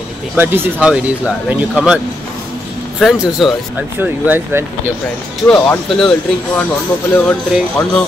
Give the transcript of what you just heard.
Anything. But this is how it is lah. When you come out, friends also, I'm sure you guys went with your friends. Sure, one fellow will drink one, one more fellow won't drink, one more.